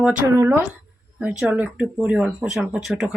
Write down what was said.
বছর হলো, চলো একটু করি অল্প স্বল্প ছোটো।